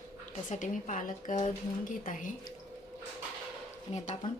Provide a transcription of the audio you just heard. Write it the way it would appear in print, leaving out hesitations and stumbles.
त्यासाठी मी पालक धुवून घेत आहे आणि आता आपण